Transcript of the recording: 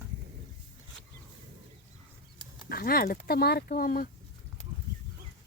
ஆனால் அழுத்தமாக இருக்கு மாமா.